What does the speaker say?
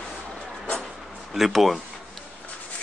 Λοιπόν.